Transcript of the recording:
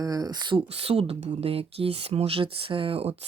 Суд буде якийсь, може, це от.